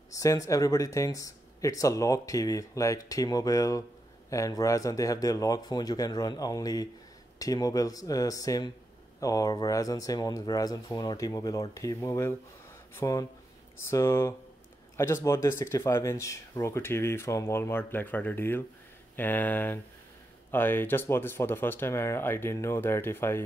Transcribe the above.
Since everybody thinks it's a locked TV, like T-Mobile and Verizon, they have their locked phone. You can run only T-Mobile SIM or Verizon SIM on Verizon phone or T-Mobile or T-Mobile phone. So I just bought this 65-inch Roku TV from Walmart Black Friday deal, and I just bought this for the first time, and I didn't know that if I